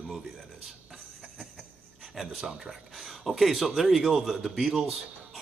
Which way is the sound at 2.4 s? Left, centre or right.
Centre.